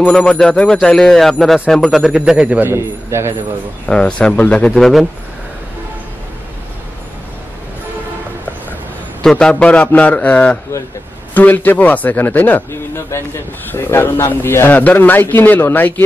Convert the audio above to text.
Imo number দেওয়া থাকবে, চাইলে আপনারা স্যাম্পল তাদেরকে দেখাইতে পারবেন। দেখাইতে পারবো, স্যাম্পল দেখাইতে পারবেন। তো তারপর আপনার 12 টেপও আছে এখানে, তাই না? বিভিন্ন ব্র্যান্ডের কারো নাম দিয়া। হ্যাঁ, ধরেন নাইকি নিলো, নাইকি।